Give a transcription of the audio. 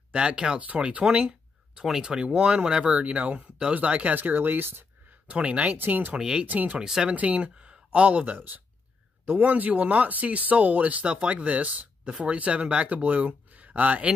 That counts 2020, 2021, whenever, you know, those diecasts get released, 2019, 2018, 2017, all of those. The ones you will not see sold is stuff like this, the 47 Back to Blue,